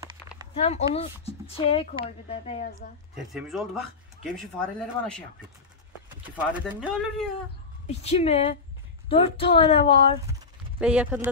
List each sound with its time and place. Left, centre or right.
0.6 s speech: left
3.3 s speech: centre
6.3 s speech: centre
7.8 s speech: left
10.8 s speech: centre